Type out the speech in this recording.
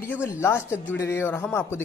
Video के last तक जुड़े रहिए और हम आपको।